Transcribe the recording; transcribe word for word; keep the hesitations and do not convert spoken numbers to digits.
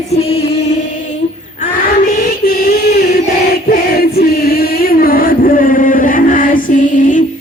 আমি কি দেখেছি মধুর হাসি।